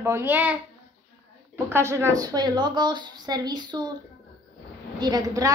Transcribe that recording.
Albo nie. Pokażę nam swoje logo z serwisu Direct Drive.